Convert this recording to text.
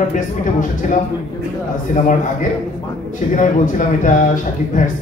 Press মিটে বসেছিলাম সিনেমার আগে, সেদিন আমি বলছিলাম এটা শাকিব ভাইয়ের।